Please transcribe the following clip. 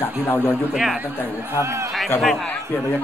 จากที่เราย้อนยุคกันมาตั้งแต่หัวค่ำ ครับผม เปลี่ยนบรรยากาศ